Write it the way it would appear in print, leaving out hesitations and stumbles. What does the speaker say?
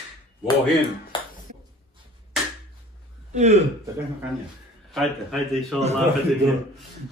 Wohin? Të lësh në ka një. Hajde, hajde, inshallah, hajde mirë.